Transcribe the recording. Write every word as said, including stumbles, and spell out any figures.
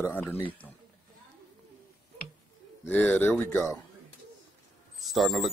Underneath them. Yeah, there we go. Starting to look.